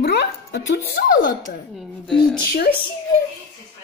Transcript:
А тут золото. Да. Ничего себе.